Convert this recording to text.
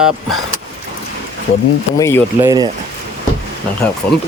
บ ฝนต้องไม่หยุดเลยเนี่ย นะครับฝน